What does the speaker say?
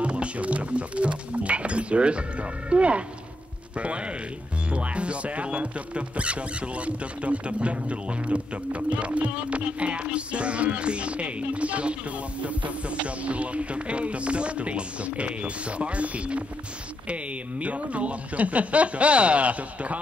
You serious? Yeah. Play Black Sabbath. At 78. A Slippy, a Sparky, a Munal.